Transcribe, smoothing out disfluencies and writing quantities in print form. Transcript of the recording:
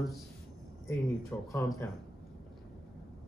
A neutral compound.